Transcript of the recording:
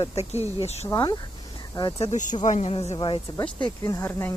Такий є шланг. Це дощування називається. Бачите, як він гарненький.